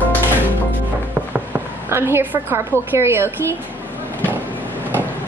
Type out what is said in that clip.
I'm here for Carpool Karaoke.